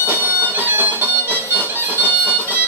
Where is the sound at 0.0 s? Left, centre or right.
Right.